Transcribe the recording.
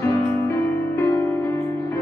(no speech)